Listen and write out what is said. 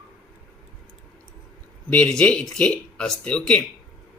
बेरजे इतके असते. ओके.